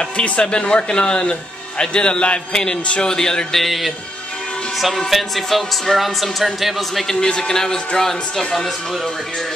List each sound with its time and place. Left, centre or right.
0.0 s speech: centre
3.6 s speech: centre
7.2 s speech: centre